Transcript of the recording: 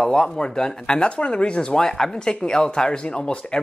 A lot more done. And that's one of the reasons why I've been taking L-tyrosine almost every